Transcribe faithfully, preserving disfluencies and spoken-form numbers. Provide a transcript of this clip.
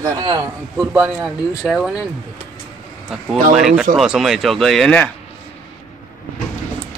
કુરબાનીના દિવસે આવ્યો ને. કુરબાની કેટલો સમય ચો ગઈ એને.